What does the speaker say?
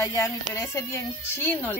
Yami, pero ese es bien chino.